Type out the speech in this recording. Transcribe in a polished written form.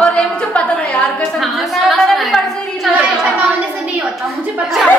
अरे मुझे पता था यार, कसम से, मैंने परसों रील देखा था। से नहीं होता, मुझे पता है।